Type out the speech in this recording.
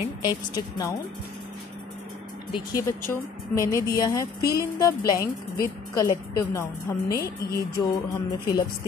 Abstract noun. देखिए बच्चों, मैंने दिया है fill in the blank with collective noun. हमने ये जो हमें फिलअप्स।